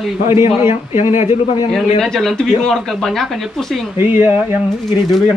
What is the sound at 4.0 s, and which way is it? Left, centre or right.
Speech, right.